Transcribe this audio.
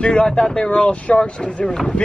Dude, I thought they were all sharks because there was